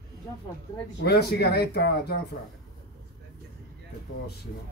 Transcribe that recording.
Gianfra, 13. Vuoi una sigaretta, Gianfra? Che prossimo.